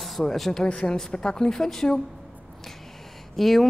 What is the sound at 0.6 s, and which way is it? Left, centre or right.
A woman's voice, centre.